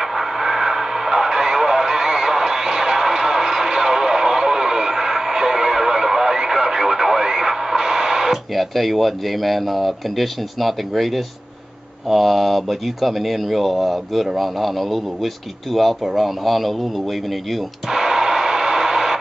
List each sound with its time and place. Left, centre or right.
0.0 s radio: centre
8.5 s speech: centre
17.8 s radio: centre